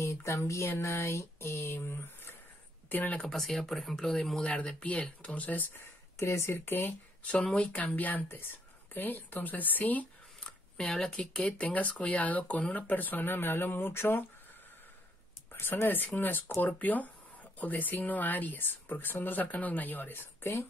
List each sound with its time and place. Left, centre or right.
0.7 s a sound: left
2.9 s speech: left
3.3 s speech: centre
4.4 s speech: left
6.5 s speech: left
7.5 s speech: left
8.3 s a woman's voice: left
10.8 s speech: centre
11.7 s speech: left
15.6 s speech: left
19.4 s speech: left